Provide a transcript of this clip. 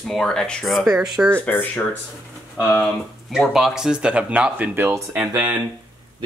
More extra spare shirts. Spare shirts. More boxes that have not been built, and then